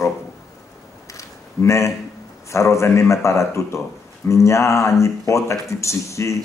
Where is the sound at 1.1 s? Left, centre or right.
Left.